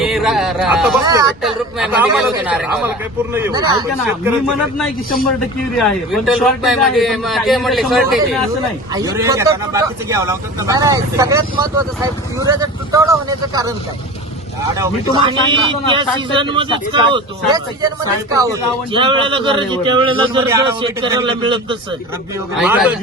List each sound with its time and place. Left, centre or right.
0.0 s a man's voice: centre
1.0 s a man's voice: centre
1.3 s a man's voice: centre
4.6 s a man's voice: centre
14.8 s a man's voice: centre
22.6 s a man's voice: centre